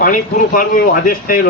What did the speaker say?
પાણી પૂરું પાડવું એવો આદેશ થયેલો.